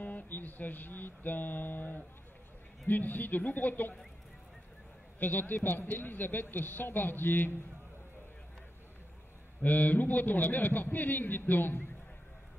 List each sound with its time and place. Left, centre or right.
0.0 s speech: left
5.2 s speech: left
9.6 s speech: left